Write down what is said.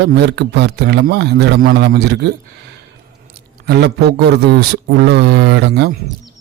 மேற்கு பார்த்த நிலமாக இந்த இடமானது அமைஞ்சிருக்கு. நல்ல போக்குவரத்து உள்ள இடங்க.